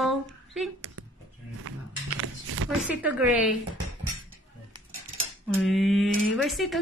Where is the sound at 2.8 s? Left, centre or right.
Centre.